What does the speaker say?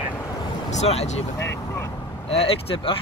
بسرعة جيبه. اكتب. راح.